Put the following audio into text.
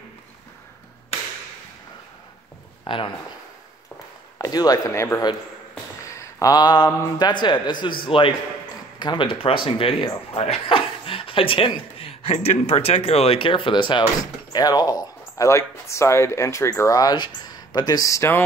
I don't know. I do like the neighborhood. That's it. This is like kind of a depressing video. I didn't particularly care for this house at all. I like side entry garage, but this stone.